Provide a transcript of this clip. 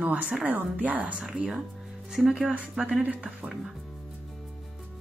No va a ser redondeada hacia arriba, sino que va a tener esta forma.